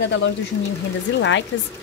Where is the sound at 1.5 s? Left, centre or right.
Left.